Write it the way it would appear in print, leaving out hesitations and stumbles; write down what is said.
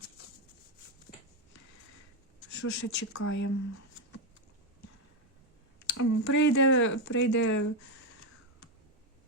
Що ще чекаємо? Прийде.